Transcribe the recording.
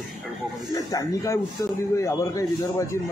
त्यांनी काय उत्तर दिलं यावर काही विदर्भाची.